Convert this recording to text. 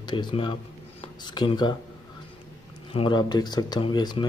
इसमें आप स्किन का, और आप देख सकते होंगे इसमें।